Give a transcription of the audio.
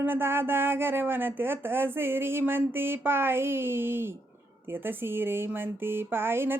दादा गरवन त्यो त श्रीमंती पाई, त्यो त श्रीमंती पाई न।